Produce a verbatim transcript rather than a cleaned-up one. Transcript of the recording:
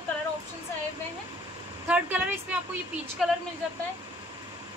Colour options आए हुए हैं। थर्ड कलर इसमें आपको ये पीच कलर मिल जाता है।